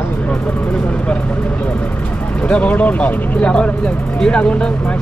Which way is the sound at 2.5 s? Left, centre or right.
Left.